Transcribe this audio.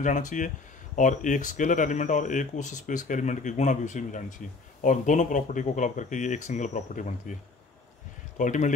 जाना चाहिए और एक स्केलर एलिमेंट और एक उस स्पेस के एलिमेंट की गुणा भी उसी में जानी चाहिए, और दोनों प्रॉपर्टी को क्लब करके ये एक सिंगल प्रॉपर्टी बनती है। तो अल्टीमेटली।